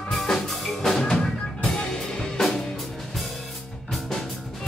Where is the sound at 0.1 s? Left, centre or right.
Centre.